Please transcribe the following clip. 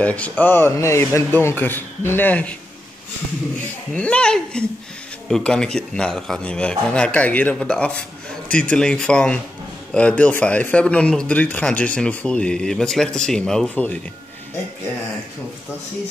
Oh nee, je bent donker. Nee. Nee. Hoe kan ik je... Nou, dat gaat niet werken. Nou, kijk, hier hebben we de aftiteling van deel 5. We hebben er nog 3 te gaan. Justin, hoe voel je je? Je bent slecht te zien, maar hoe voel je je? Ik voel me fantastisch.